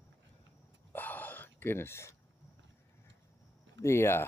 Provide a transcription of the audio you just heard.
Oh, goodness. The